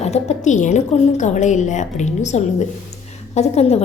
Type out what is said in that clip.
அதை பற்றி எனக்கு ஒன்றும் கவலை இல்லை அப்படின்னு சொல்லுது. அதுக்கு அந்த